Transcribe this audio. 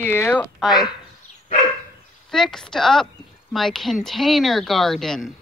I fixed up my container garden.